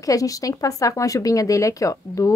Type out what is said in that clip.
Que a gente tem que passar com a jubinha dele aqui, ó, do